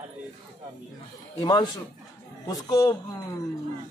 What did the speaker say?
हिमांशु, उसको।